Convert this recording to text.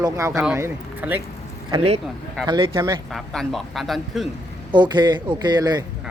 ลงเอาคันไหนนี่ คันเล็ก คันเล็ก ครับ คันเล็กใช่ไหม 3 ตันบอก3 ตันครึ่ง โอเค โอเคเลย